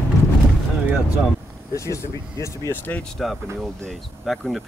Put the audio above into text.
We got some. This used to be a stage stop in the old days. Back when the